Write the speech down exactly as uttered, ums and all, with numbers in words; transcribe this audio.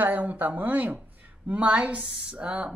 É um tamanho mais, uh,